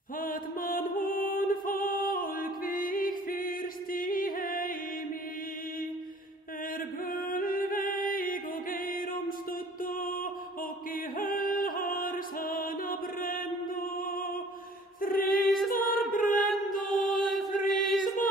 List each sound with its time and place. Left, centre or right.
0.2 s music: left
7.1 s music: left
11.1 s music: left
15.0 s a capella: left
15.3 s a capella: centre
15.7 s a capella: left
16.7 s music: left
17.1 s chant: centre
17.9 s a sound: left